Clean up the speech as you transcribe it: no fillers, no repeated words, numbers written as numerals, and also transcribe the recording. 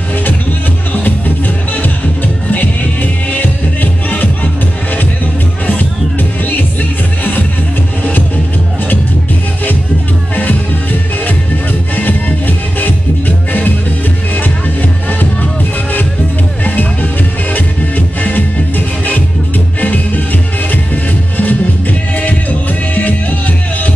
La número 1, la banda El Recuerdo de Don Lista.